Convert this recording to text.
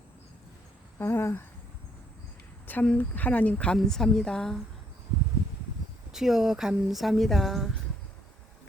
아, 참 하나님 감사합니다. 주여 감사합니다.